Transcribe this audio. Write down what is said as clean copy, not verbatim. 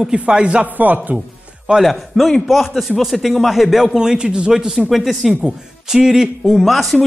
Que faz a foto. Olha, não importa se você tem uma Rebel com lente 18-55, tire o máximo.